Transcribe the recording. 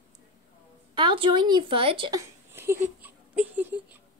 I'll join you, Fudge.